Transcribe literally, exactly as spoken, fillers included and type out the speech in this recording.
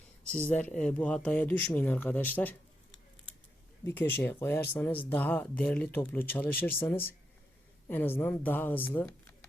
Sizler e, bu hataya düşmeyin arkadaşlar. Bir köşeye koyarsanız, daha derli toplu çalışırsanız en azından daha hızlı.